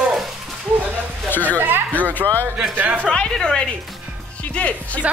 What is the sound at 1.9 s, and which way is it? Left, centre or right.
Music, left.